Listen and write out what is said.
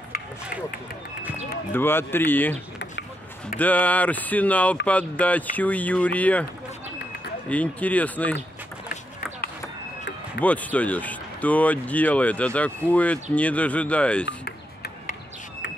2-3. Да, Арсенал подачу Юрия. Интересный. Вот что делает. Что делает? Атакует, не дожидаясь.